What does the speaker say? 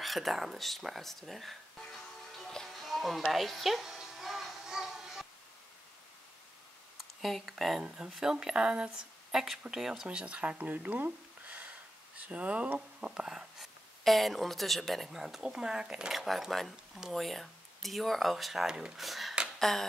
Gedaan is het maar uit de weg. Ontbijtje. Ik ben een filmpje aan het exporteren, of tenminste dat ga ik nu doen. Zo, hoppa. En ondertussen ben ik me aan het opmaken en ik gebruik mijn mooie Dior oogschaduw.